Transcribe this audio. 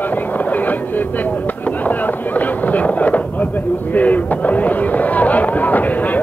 I bet you'll see.